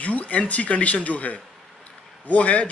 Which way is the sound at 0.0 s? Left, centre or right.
Left.